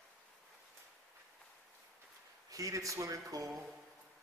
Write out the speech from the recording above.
Heated swimming pool.